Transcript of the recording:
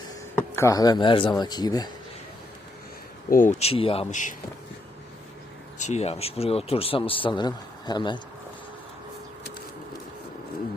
Kahvem her zamanki gibi. Oo, çiğ yağmış. Çiğ yağmış. Buraya oturursam ıslanırım hemen.